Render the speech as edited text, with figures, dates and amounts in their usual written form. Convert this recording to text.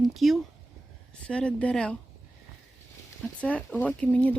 Серед дерев. А це Локі мені.